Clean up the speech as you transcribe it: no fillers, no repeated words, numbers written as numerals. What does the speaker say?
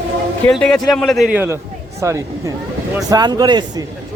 খেলতে গেছিলাম বলে দেরি হলো, সরি। স্নান করে এসেছি।